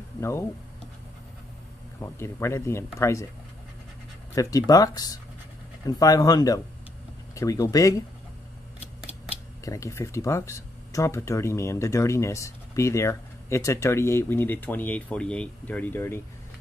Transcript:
No. Come on, get it right at the end. Prize it. 50 bucks and 5 hundo. Can we go big? Can I get 50 bucks? Drop a dirty, man. The dirtiness. Be there. It's a 38. We needed 28, 48. Dirty, dirty.